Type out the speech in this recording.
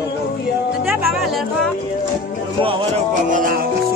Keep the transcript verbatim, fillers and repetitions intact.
တဘာဘာလဲခေါ် မောဝရကွာမလာ။